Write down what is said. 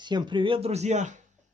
Всем привет, друзья!